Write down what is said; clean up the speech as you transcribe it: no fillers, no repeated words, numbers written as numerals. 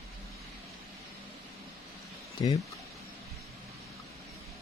จึ๊บ